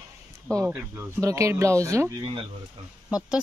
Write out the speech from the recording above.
Brocade blouse. Weaving ಅಲ್ಲಿ ಬರುತ್ತೆ. మొత్తం.